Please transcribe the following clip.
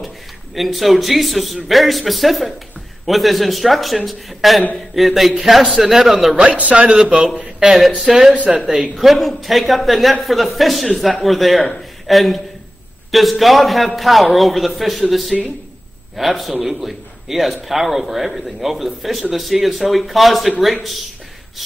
And so Jesus is very specific with his instructions, and they cast the net on the right side of the boat, and it says that they couldn't take up the net for the fishes that were there. And does God have power over the fish of the sea? Absolutely. He has power over everything, over the fish of the sea. And so he caused a great